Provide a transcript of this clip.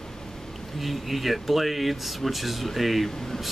You get Blades, which is a